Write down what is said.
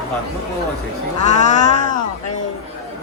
Hot mo po, sexy mo po. Ah, okay.